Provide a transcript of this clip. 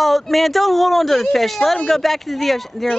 Oh man, don't hold on to the fish. Let them go back into the ocean. They're